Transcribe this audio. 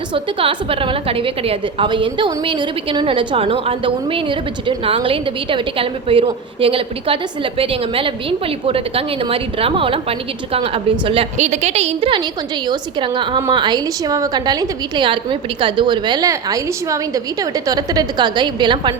சொத்துக்கு ஆசைப்படுறவெல்லாம் கிடையவே கிடையாது. அவன் எந்த உண்மையை நிரூபிக்கணும்னு நினைச்சானோ அந்த உண்மையை நிரூபிச்சுட்டு நாங்களே இந்த வீட்டை விட்டு கிளம்பி போயிடுவோம். எங்களை பிடிக்காத சில பேர் எங்க மேல வீண் பழி போடுறதுக்காக இந்த மாதிரி டிராமாவெல்லாம் பண்ணிக்கிட்டு இருக்காங்க அப்படின்னு சொல்ல, இதை கேட்ட இந்திராணி கொஞ்சம் யோசிக்கிறாங்க. ஆமா, ஐலி சிவாவை கண்டாலே இந்த வீட்டில் யாருக்குமே பிடிக்காது. ஒருவேளை ஐலி சிவாவை இந்த வீட்டை விட்டு துரத்துறதுக்காக இப்படியெல்லாம்.